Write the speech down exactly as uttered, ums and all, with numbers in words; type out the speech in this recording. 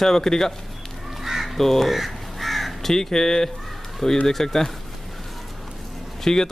है बकरी का, तो ठीक है। तो ये देख सकते हैं, ठीक है।